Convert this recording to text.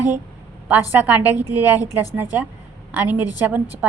आहे. 5-6 कांड्या घेतलेल्या आहेत लसणाच्या आणि मिरच्या पण.